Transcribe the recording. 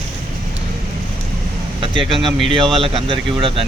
ప్రత్యేకంగా మీడియా వాళ్ళకి అందరికీ కూడా.